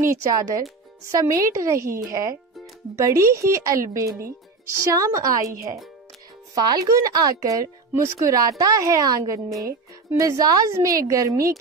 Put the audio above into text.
चादर समेट रही है, बड़ी ही अलबेली शाम आई है। फाल्गुन आकर मुस्कुराता है आंगन में, मिजाज में गर्मी।